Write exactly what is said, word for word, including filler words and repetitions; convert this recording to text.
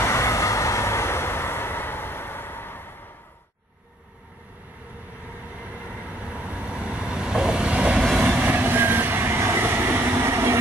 (no speech)